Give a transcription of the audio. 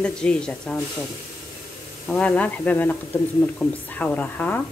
دجيجات. ها نتوما voilà الحباب، أنا قدمتهم لكم بالصحة والراحة.